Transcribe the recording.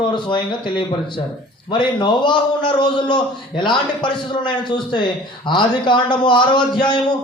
వారు స్వయంగా తెలియపరిచారు. మరి నోవాహు ఉన్న రోజుల్లో ఎలాంటి పరిస్థితులు ఉన్నాయని చూస్తే ఆది కాండము 6వ అధ్యాయము.